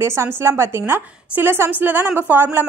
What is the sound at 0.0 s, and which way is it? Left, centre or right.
A woman's voice, right.